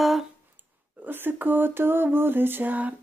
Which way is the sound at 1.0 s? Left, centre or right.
Right.